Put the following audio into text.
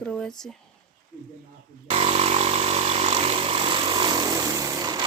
Кроваті.